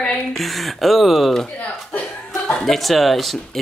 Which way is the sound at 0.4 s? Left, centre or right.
Centre.